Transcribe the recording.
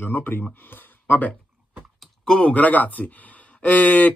Giorno prima. Vabbè. Comunque, ragazzi,